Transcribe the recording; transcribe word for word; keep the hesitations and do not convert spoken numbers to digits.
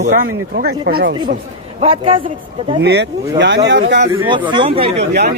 Руками не трогайте, пожалуйста. Вы отказываетесь? Да, Нет, я не отказываюсь. Вот съемка идет, я не.